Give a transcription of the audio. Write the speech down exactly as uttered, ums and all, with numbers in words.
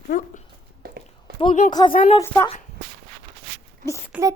Bu- Bugün kazanırsa bisiklet.